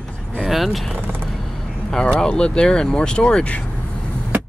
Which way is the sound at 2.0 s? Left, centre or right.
Centre.